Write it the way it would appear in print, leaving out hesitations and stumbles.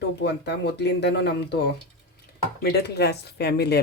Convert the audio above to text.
YouTube ಅಂತ ಮೊದಲಿಂದನೂ ನಮ್ಮದು middle class family.